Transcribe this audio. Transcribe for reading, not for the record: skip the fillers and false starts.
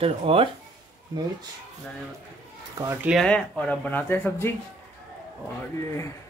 और मिर्च काट लिया है और अब बनाते हैं सब्जी। और ये।